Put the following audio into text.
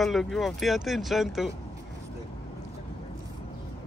Look, you want to pay attention to.